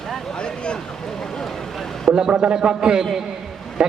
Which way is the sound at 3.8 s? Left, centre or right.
Right.